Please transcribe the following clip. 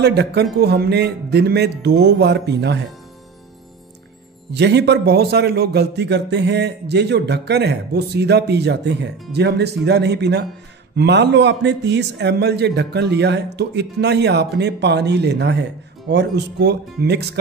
ढक्कन को हमने दिन में 2 बार पीना है। यहीं पर बहुत सारे लोग गलती करते हैं, ये जो ढक्कन है वो सीधा पी जाते हैं। ये हमने सीधा नहीं पीना। मान लो आपने 30 ml ये ढक्कन लिया है तो इतना ही आपने पानी लेना है और उसको मिक्स।